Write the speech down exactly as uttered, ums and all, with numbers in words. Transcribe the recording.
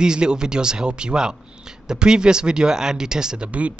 These little videos help you out. The previous video, Andy tested the boot.